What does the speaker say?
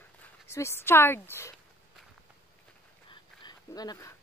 Swiss chard. Yung anak.